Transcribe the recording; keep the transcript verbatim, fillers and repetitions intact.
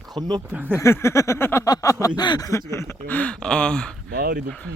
건너편에 저희 목적지가 있기 때문에 아. 마을이 높은.